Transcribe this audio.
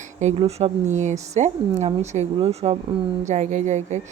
এগুলো সব নিয়ে এসছে। আমি সেগুলো সব জায়গায় জায়গায়।